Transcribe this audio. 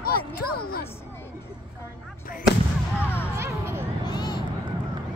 Oh, two of them.